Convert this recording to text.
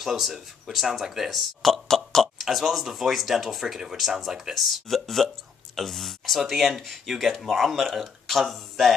Plosive, which sounds like this, q, q, q, as well as the voiced dental fricative, which sounds like this. The, the, v. So at the end, you get Muammar al-Qaddafi.